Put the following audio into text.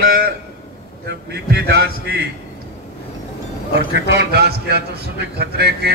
जब बीपी जांच की और कीटोन जांच किया तो सभी खतरे के।